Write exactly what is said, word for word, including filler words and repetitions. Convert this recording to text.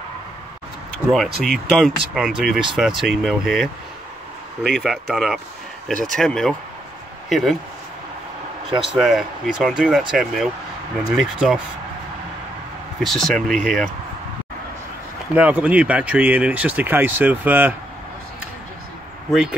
Right, so you don't undo this thirteen mil here. Leave that done up. There's a ten mil hidden just there. You need to undo that ten mil and then lift off this assembly here. Now I've got my new battery in, and it's just a case of uh,